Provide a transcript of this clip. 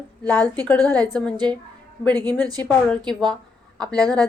लाल तिखट घालायचं म्हणजे बेडगी मिरची पावडर किंवा आपल्या घरात.